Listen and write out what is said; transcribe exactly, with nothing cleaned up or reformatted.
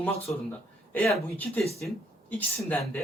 Olmak zorunda. Eğer bu iki testin ikisinden de